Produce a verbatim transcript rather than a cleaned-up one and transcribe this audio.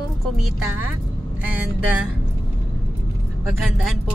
Kumita and uh, paghandaan po.